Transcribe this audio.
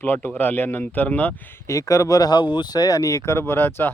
प्लॉटवर आल्यानंतरनं. एकरभर हा ऊस आहे आणि एकरभराचा.